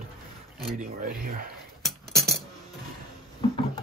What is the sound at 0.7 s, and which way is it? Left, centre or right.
Speech, right.